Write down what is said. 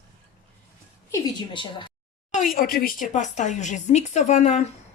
I widzimy się za chwilę. No i oczywiście pasta już jest zmiksowana.